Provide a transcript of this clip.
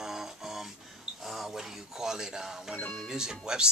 what do you call it, one of the music websites.